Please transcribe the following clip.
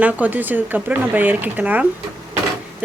கொதிச்சதுக்கப்புறம் நம்ம இறக்கிக்கலாம்.